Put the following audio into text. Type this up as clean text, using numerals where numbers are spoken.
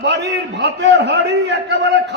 বাড়ির ভাতের হাঁড়ি একেবারে।